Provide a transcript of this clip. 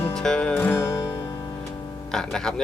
เธอ อ่ะนะครับ